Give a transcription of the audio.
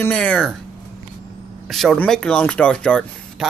There. So to make a long story short,